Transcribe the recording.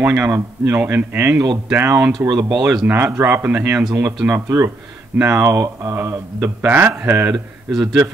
Going on a, you know, an angle down to where the ball is, not dropping the hands and lifting up through. Now, the bat head is a different.